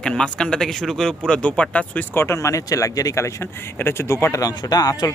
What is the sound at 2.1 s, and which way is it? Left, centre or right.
Speech, left.